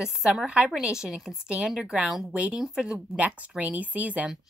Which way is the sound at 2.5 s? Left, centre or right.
Centre.